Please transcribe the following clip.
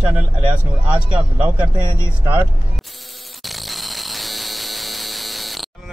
Channel Ilyas नूर। आज का vlog करते हैं जी स्टार्ट।